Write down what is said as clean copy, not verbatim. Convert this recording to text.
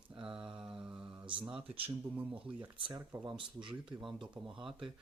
знати, чим би ми могли як церква вам служити, вам допомагати.